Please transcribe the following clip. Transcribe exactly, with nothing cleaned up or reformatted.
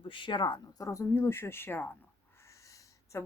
Ще рано. Зрозуміло, що ще рано. Це.